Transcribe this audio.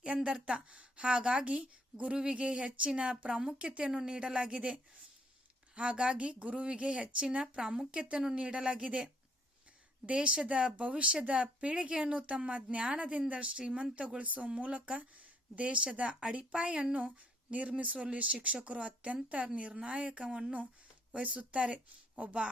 ಎಂದರ್ಥ. ಹಾಗಾಗಿ ಗುರುವಿಗೆ ಹೆಚ್ಚಿನ ಪ್ರಾಮುಖ್ಯತೆಯನ್ನು ನೀಡಲಾಗಿದೆ. ಹಾಗಾಗಿ ಗುರುವಿಗೆ ಹೆಚ್ಚಿನ ಪ್ರಾಮುಖ್ಯತೆಯನ್ನು ನೀಡಲಾಗಿದೆ. ದೇಶದ ಭವಿಷ್ಯದ ಪೀಳಿಗೆಯನ್ನು ತಮ್ಮ ಜ್ಞಾನದಿಂದ ಶ್ರೀಮಂತಗೊಳಿಸುವ ಮೂಲಕ ದೇಶದ ಅಡಿಪಾಯನ್ನು ನಿರ್ಮಿಸುವಲ್ಲಿ ಶಿಕ್ಷಕರು ಅತ್ಯಂತ ನಿರ್ಣಾಯಕವನ್ನು ವಹಿಸುತ್ತಾರೆ. ಒಬ್ಬ.